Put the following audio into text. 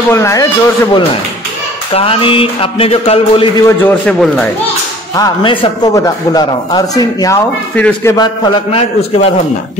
बोलना है, जोर से बोलना है। कहानी आपने जो कल बोली थी वो जोर से बोलना है। हाँ, मैं सबको बुला रहा हूँ। अरसिन यहाँ आओ, फिर उसके बाद फलकनाथ, उसके बाद हमना।